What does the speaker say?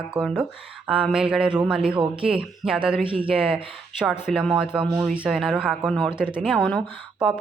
ಹಾಕ್ಕೊಂಡು ಮೇಲ್ಗಡೆ ರೂಮಲ್ಲಿ ಹೋಗಿ ಯಾವುದಾದ್ರೂ ಹೀಗೆ ಶಾರ್ಟ್ ಫಿಲಮೋ ಅಥವಾ ಮೂವೀಸೋ ಏನಾದ್ರು ಹಾಕ್ಕೊಂಡು ನೋಡ್ತಿರ್ತೀನಿ. ಅವನು.